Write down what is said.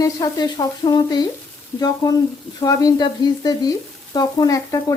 এর সাথে সবসময়তেই যখন সয়াবিনটা ভিজতে দিই তখন একটা করে।